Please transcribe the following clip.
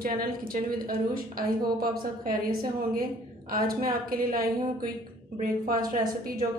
Channel kitchen with Arush. I hope आप सब खैरियत से होंगे। आज मैं आपके लिए लाई हूँ quick breakfast recipe जो।